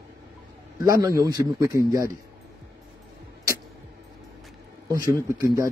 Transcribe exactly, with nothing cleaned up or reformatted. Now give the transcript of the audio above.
Lánàá yẹn, ó ń ṣe mí pé kí n jáde, ó ń ṣe mí pé kí n jáde.